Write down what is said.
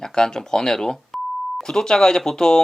약간 좀 번외로 구독자가 이제 보통